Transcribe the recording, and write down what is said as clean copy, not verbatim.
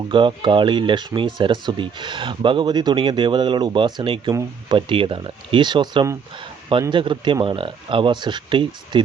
ദുർഗ, കാളി, ലക്ഷ്മി, സരസ്വതി, ഭഗവതി തുടങ്ങിയ ദേവതകളുടെ ഉപാസനയ്ക്കും പറ്റിയതാണ്. ഈ സ്തോത്രം പഞ്ചകൃത്യമാണ്. അവ സൃഷ്ടി, സ്ഥിതി.